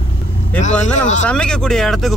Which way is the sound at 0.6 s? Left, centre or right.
Left.